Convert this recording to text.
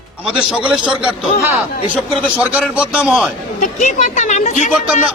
আমাদের সকলের সরকার তো, এসব করে তো সরকারের বদনাম হয়। তো কি করতাম আমরা? কি করতাম না?